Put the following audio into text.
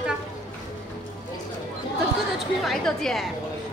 整个都出来的姐。